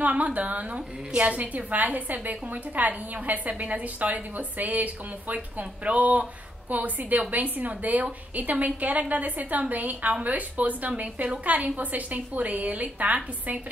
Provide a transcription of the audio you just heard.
Mandando, que a gente vai receber com muito carinho, recebendo as histórias de vocês, como foi que comprou, se deu bem, se não deu. E também quero agradecer também ao meu esposo também pelo carinho que vocês têm por ele, tá? Que sempre